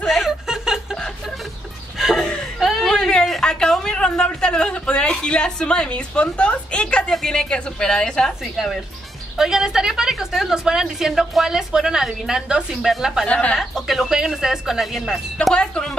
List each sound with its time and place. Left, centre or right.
0.0 s chuckle: centre
2.1 s a sound: centre
2.6 s whimper: centre
3.1 s speech: centre
9.4 s a woman's voice: centre
13.3 s speech: centre
13.6 s speech: centre
15.5 s speech: centre